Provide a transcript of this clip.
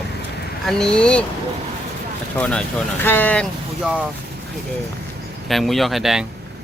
อันนี้ โชว์หน่อยโชว์หน่อย แคงหมูยอไข่แดง แกงหมูยอไข่แดง